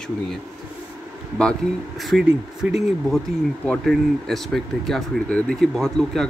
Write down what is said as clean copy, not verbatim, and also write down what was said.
Issue नहीं है। बाकी फीडिंग एक बहुत ही इंपॉर्टेंट एस्पेक्ट है, क्या फीड करें। देखिए बहुत लोग क्या